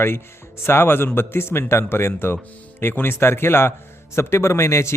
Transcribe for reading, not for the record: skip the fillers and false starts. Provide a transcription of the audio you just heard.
6 वाजून 32 मिनिटांपर्यंत. 19 तारखेला सप्टेंबर महिन्याची.